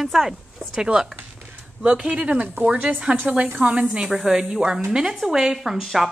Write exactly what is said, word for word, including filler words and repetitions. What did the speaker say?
Inside, let's take a look. Located in the gorgeous Hunter Lake Commons neighborhood, you are minutes away from shop.